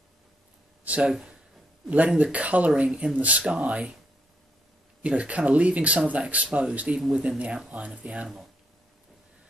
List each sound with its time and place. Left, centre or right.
0.8 s a sound: right
2.1 s speech: right
5.0 s speech: right